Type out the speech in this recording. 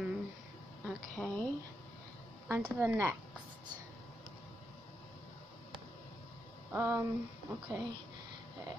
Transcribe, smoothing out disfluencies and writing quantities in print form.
Okay. On to the next. Okay.